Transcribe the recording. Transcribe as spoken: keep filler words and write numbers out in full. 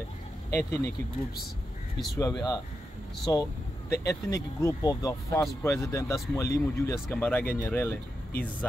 Ethnic groups is where we are. So the ethnic group of the first president, that's Mwalimu Julius Kambarage Nyerere, is.